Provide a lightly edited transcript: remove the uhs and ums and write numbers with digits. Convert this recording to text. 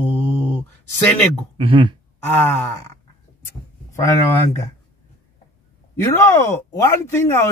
Senegal. Ah, mfana wanga. You know, one thing I